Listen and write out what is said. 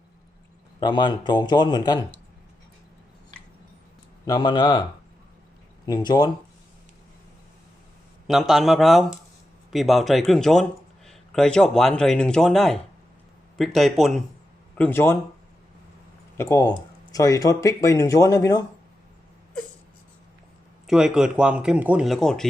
ประมาณ2 ช้อนเหมือนกัน น้ำมันงา1 ช้อน น้ำตาลมะพร้าว พี่บ่าวใส่ครึ่งช้อน ใครชอบหวานใส่1 ช้อนได้ พริกไทยป่นครึ่งช้อน แล้วก็ใส่ซอสพริกไป1 ช้อนนะพี่น้อง ช่วยเกิดความเข้มข้นแล้วก็สี